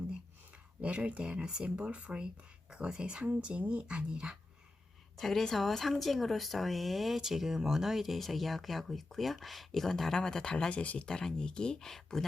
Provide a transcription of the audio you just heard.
네. Rather than a symbol for it. 그것의 상징이 아니라. 자, 그래서 상징으로서의 지금 언어에 대해서 이야기하고 있고요. 이건 나라마다 달라질 수 있다는 얘기. 문화.